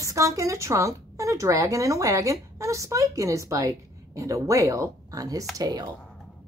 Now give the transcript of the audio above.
Skunk in a trunk, and a dragon in a wagon, and a spike in his bike, and a whale on his tail.